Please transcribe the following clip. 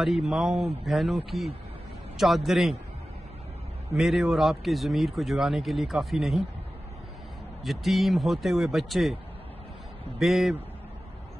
हमारी माओ बहनों की चादरें मेरे और आपके ज़मीर को जगाने के लिए काफ़ी नहीं। यतीम होते हुए बच्चे, बे।